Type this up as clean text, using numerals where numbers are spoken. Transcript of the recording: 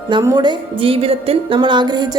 നമ്മുടെ ജീവിതത്തിൽ നമ്മൾ ആഗ്രഹിച്ച